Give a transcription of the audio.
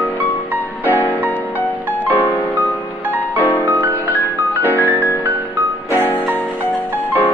(no speech)